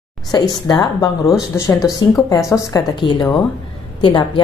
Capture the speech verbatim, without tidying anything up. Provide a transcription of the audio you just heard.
Sa isda, bangrus, two hundred five pesos kada kilo. Tilapia,